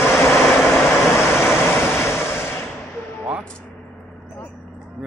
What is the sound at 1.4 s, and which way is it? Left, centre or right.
Vehicle, left.